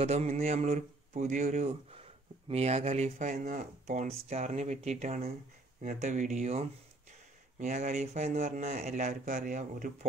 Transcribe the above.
ഇന്ന് നമ്മളൊരു പുതിയൊരു മിയ ഖലീഫ എന്ന പോൺ സ്റ്റാറിനെ പറ്റിയിട്ടാണ് ഇന്നത്തെ വീഡിയോ. മിയ ഖലീഫ എന്ന് പറഞ്ഞാൽ എല്ലാവർക്കും അറിയാം, ഒരു